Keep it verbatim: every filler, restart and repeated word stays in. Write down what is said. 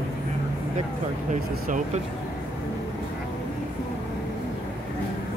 Nectar place is open.